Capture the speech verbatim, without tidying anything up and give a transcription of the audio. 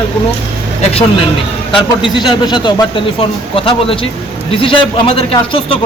কোনো অ্যাকশন নেননি। তারপর ডিসি সাহেবের সাথে ওভার টেলিফোন কথা বলেছি। ডিসি সাহেব আমাদেরকে আশ্বস্ত।